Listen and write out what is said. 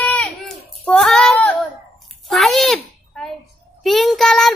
4, 5. Pink colour.